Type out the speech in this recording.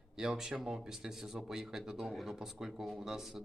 Я вообще мав після СІЗО поїхати додому, но поскольку у нас.